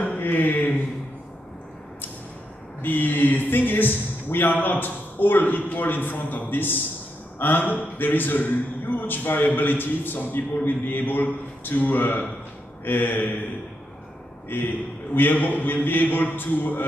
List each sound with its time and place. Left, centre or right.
0.0 s a sound: left
2.8 s speech: left
14.5 s speech: left